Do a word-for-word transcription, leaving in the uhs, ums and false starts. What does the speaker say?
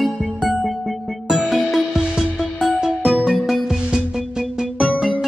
(no speech)